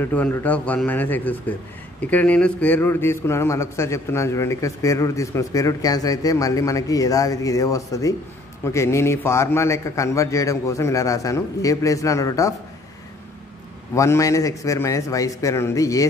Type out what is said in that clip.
To under root of 1 minus x square. ఇక్కడ నేను square root తీసుకున్నాను, మళ్ళొకసారి చెప్తున్నాను చూడండి. ఇక్కడ స్క్వేర్ రూట్ తీసుకున్నాను, square root cancel అయితే మళ్ళీ మనకి యథావిధిగా ఇదే వస్తుంది. ఓకే, నేను ఈ ఫార్ములా లెక్క కన్వర్ట్ చేయడం కోసం ఇలా రాశాను. ఏ ప్లేస్లో under root of 1 minus x square minus y square అని ఉంది. ఏ